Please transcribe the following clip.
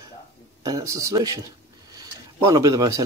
And that's the solution. Might not be the most